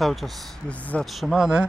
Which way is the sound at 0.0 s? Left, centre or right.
Centre.